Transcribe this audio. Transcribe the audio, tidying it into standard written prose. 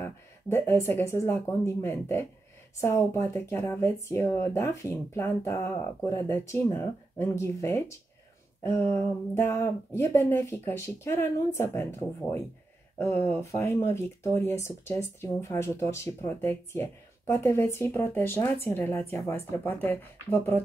Se găsesc la condimente sau poate chiar aveți dafin, planta cu rădăcină în ghiveci, dar e benefică și chiar anunță pentru voi faimă, victorie, succes, triumf, ajutor și protecție. Poate veți fi protejați în relația voastră, poate vă